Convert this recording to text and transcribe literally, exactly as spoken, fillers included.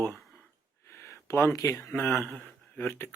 Планки на вертикалі.